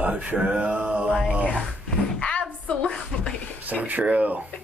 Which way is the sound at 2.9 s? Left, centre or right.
Left.